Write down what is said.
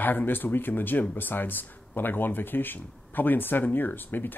I haven't missed a week in the gym besides when I go on vacation, probably in 7 years, maybe